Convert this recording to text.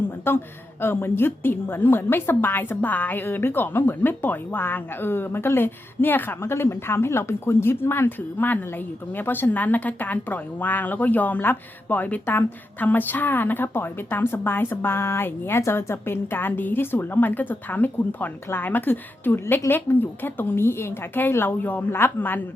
เหมือนต้องเหมือนยึดติดเหมือนไม่สบายสบายเออนึกออกมาเหมือนไม่ปล่อยวางอ่ะเออมันก็เลยเนี่ยค่ะ มันก็เลยเหมือนทำให้เราเป็นคนยึดมั่นถือมั่นอะไรอยู่ตรงเนี้ยเพราะฉะนั้นนะคะ การปล่อยวางแล้วก็ยอมรับปล่อยไปตามธรรมชาตินะคะ ปล่อยไปตามสบายสบายอย่างเงี้ยจะเป็นการดีที่สุดแล้วมันก็จะทำให้คุณผ่อนคลายมากคือจุดเล็ก ๆ มันอยู่แค่ตรงนี้เองค่ะ แค่เรายอมรับมัน